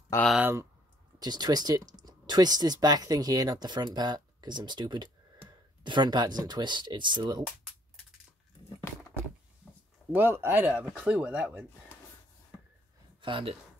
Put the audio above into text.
Just twist it. Twist this back thing here, not the front part, because I'm stupid. The front part doesn't twist, it's a little... Well, I don't have a clue where that went. Found it.